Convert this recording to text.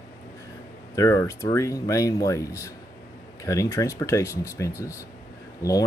There are three main ways: cutting transportation expenses, lowering